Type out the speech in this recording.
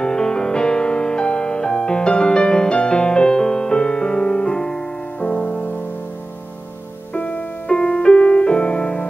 (no speech)